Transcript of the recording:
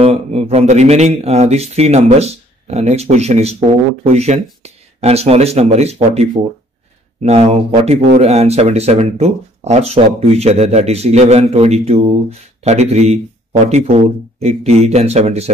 From the remaining these three numbers, next position is fourth position and smallest number is 44. Now 44 and 77 2 are swapped to each other, that is 11, 22, 33, 44, 88 and 77.